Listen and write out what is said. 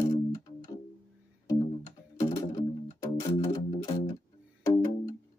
(no speech)